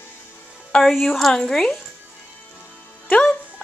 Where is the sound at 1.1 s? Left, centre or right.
Centre.